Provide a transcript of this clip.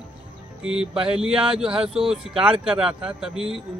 कि बहेलिया जो है सो शिकार कर रहा था, तभी।